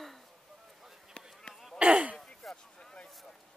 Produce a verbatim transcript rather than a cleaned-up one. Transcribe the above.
Wypikać przekleństwa.